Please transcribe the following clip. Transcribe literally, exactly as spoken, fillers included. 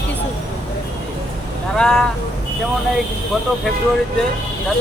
কিছু। তারা যেমন এই গত ফেব্রুয়ারিতে।